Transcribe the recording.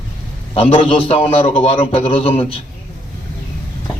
అందరూ చూస్తూ ఉన్నారు ఒక వారం 10 రోజుల నుంచి.